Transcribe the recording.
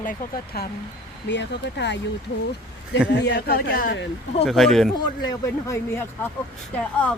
อะไรเขาก็ทำเมียเขาก็ถ่าย YouTube เดี๋ยวเมียเขาจะ ค่อยๆเดิน พูดเร็วไปหน่อยเมียเขาแต่ออก